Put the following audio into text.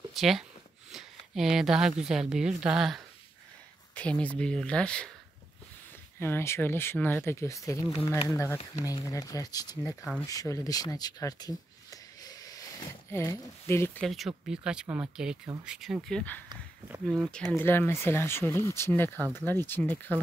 Daha güzel büyür, daha temiz büyürler. Hemen şöyle şunları da göstereyim. Bunların da bakın meyveler gerçi içinde kalmış. Şöyle dışına çıkartayım. Delikleri çok büyük açmamak gerekiyormuş. Çünkü kendiler mesela şöyle içinde kaldılar. İçinde